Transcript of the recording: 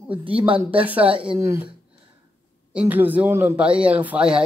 Die man besser in Inklusion und Barrierefreiheit.